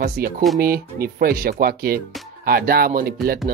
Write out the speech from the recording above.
Nafasi ya 10 ni Fresh ya kwake Diamond Platnumz.